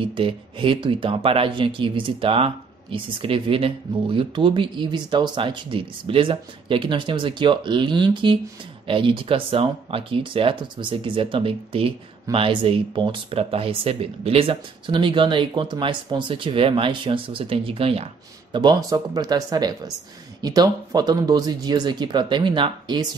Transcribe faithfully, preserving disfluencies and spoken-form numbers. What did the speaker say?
Twitter, retweetar uma paradinha aqui, visitar e se inscrever, né, no YouTube e visitar o site deles, beleza? E aqui nós temos aqui, ó, link é, de indicação aqui, certo? Se você quiser também ter mais aí pontos pra tá recebendo, beleza? Se eu não me engano aí, quanto mais pontos você tiver, mais chance você tem de ganhar, tá bom? Só completar as tarefas. Então, faltando doze dias aqui pra terminar esse